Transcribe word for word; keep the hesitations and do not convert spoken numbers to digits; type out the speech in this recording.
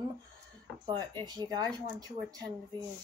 But if you guys want to attend the